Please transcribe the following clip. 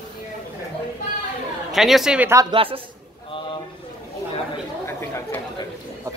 Can you see without glasses? I think I can.